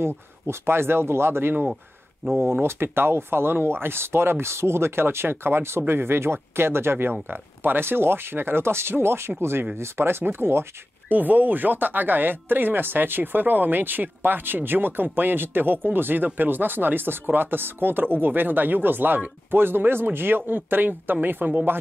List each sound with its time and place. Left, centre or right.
0.0 s speech: right
11.1 s speech: right